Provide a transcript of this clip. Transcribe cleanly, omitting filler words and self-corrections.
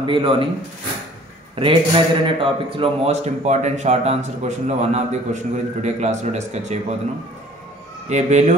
బిలోని rate measure అనే టాపిక్స్లో most important short answer క్వశ్చన్లో one of the question గురించి today క్లాస్లో డిస్కస్ చేయబోతున్నాం. ఏ బెలూన్.